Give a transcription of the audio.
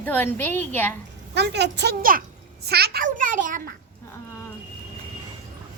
ધોન બેહી ગયા. કમ્પ્લીટ થઈ ગયા. સાટા ઉડાડે આમાં. હા.